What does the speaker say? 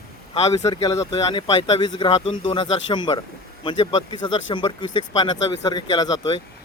हा विसर्ग केला जातोय आणि पायथा वीजगृहातून 2100 म्हणजे 32,100 क्युसेक्स पाण्याचा विसर्ग केला जातोय.